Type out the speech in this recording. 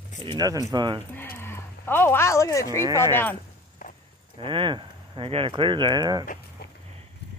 Ain't nothing fun. Oh wow, look at the tree fall down. Yeah, I gotta clear that up.